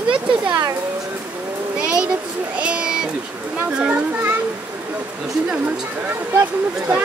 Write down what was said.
Witte daar. Nee, dat is een maaltijd. Papa, we moeten daar.